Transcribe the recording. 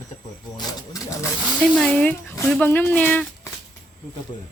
จะเปิดวงแล้วโอ้ยอะไร ใช่ไหมอุ้ยบังน้ำเนี่ย ลูกระเบิด